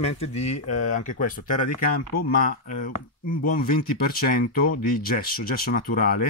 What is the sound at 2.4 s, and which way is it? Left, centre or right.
Speech, left.